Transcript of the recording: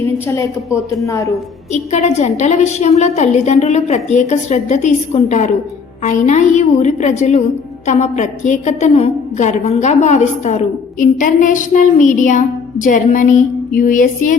జీవించలేకపోతున్నారు. ఇక్కడ జంటల విషయంలో తల్లిదండ్రులు ప్రత్యేక శ్రద్ధ తీసుకుంటారు. అయినా ఈ ఊరి ప్రజలు తమ ప్రత్యేకతను గర్వంగా భావిస్తారు. International media, Germany, USA.